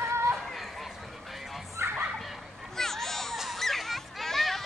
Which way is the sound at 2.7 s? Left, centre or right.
Centre.